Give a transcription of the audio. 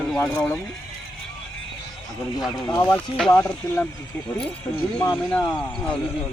Water రావడం, అక్కడ నుంచి వాటర్ కావాల్సి వాటర్ పిల్ల పెట్టి మా మీద.